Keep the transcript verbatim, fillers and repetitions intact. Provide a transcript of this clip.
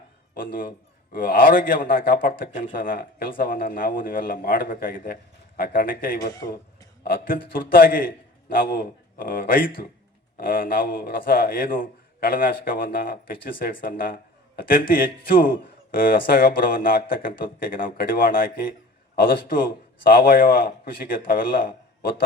ಒಂದು ಆರೋಗ್ಯವನ್ನು ಕಾಪಾಡ್ತಕ್ಕಂಥ ಕೆಲಸವನ್ನು ನಾವು ನೀವೆಲ್ಲ ಮಾಡಬೇಕಾಗಿದೆ. ಆ ಕಾರಣಕ್ಕೆ ಇವತ್ತು ಅತ್ಯಂತ ತುರ್ತಾಗಿ ನಾವು ರೈತರು ನಾವು ರಸ ಏನು ಕಳೆನಾಶಕವನ್ನು, ಪೆಸ್ಟಿಸೈಡ್ಸನ್ನು, ಅತ್ಯಂತ ಹೆಚ್ಚು ರಸಗೊಬ್ಬರವನ್ನು ಹಾಕ್ತಕ್ಕಂಥದ್ದಕ್ಕೆ ನಾವು ಕಡಿವಾಣ ಹಾಕಿ ಆದಷ್ಟು ಸಾವಯವ ಕೃಷಿಗೆ ತಾವೆಲ್ಲ ಒತ್ತ.